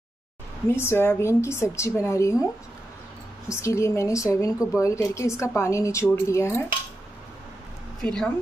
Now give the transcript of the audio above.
मैं सोयाबीन की सब्जी बना रही हूँ। उसके लिए मैंने सोयाबीन को बॉईल करके इसका पानी निचोड़ लिया है। फिर हम